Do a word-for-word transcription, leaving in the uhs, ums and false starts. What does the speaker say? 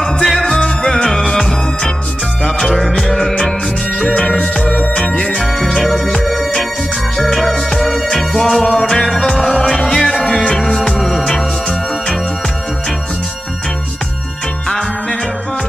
Till the world stop turning. Yeah, baby. For whatever you do, I never.